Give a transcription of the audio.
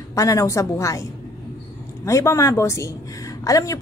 Pananaw sa buhay. Ngayon pa mga bossing, alam niyo.